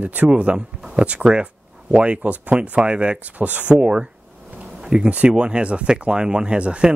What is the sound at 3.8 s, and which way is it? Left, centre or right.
Speech, centre.